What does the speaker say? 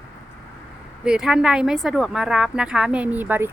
หรือท่านใดไม่สะดวกมารับนะคะ เมย์มีบริ